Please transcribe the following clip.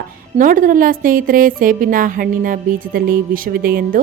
ನೋಡಿದ್ರಲ್ಲ ಸ್ನೇಹಿತರೆ, ಸೇಬಿನ ಹಣ್ಣಿನ ಬೀಜದಲ್ಲಿ ವಿಷವಿದೆ ಎಂದು.